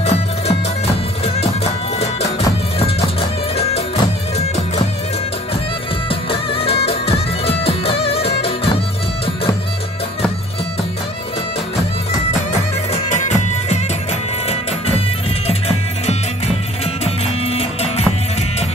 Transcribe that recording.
(no speech)